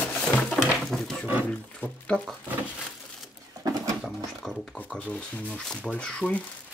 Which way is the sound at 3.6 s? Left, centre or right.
Right.